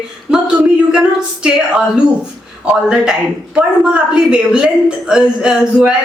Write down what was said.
मग तुम्ही you cannot stay aloof all the time, पण मग आपली वेवलेंथ जुळायला.